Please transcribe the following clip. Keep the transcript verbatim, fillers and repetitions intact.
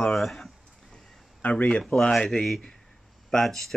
I reapply the badge to.